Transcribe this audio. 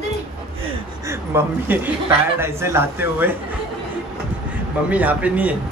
Mummy tired ऐसे लाते हुए, mummy यहाँ पे नहीं है।